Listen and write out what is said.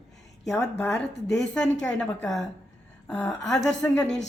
యావత్ భారతదేశానికి ఆయన ఒక ఆదర్శంగా నిలిచి.